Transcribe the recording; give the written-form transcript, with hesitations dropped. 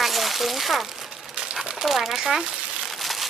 1 ชิ้นค่ะ ถั่วนะคะ